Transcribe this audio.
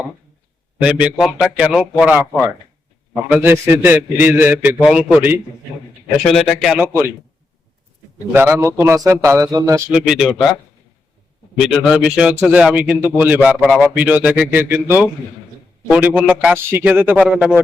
তো এই বেকমটা কেন করা হয়? আমরা যে শীতে ফ্রিজে বেকম করি, আসলে এটা কেন করি? যারা নতুন আছেন তাদের জন্য আসলে ভিডিওটার বিষয় হচ্ছে যে আমি কিন্তু বলি বারবার, আমার ভিডিও দেখে কেউ কিন্তু পরিপূর্ণ কাজ শিখে যেতে পারবেন, আমি।